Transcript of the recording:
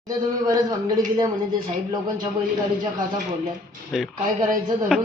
ते तुम्ही बरेच भानगडी केल्या म्हणे, ते साहेब लोकांच्या बैलगाडीच्या काचा फोडल्या. काय करायचं धरून?